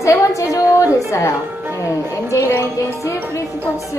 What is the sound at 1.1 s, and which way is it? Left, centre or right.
Speech, left.